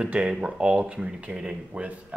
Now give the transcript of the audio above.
The day, we're all communicating with